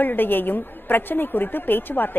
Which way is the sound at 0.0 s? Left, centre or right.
Left.